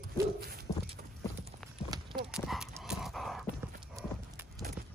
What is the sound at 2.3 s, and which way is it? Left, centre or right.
Clip-clop, centre.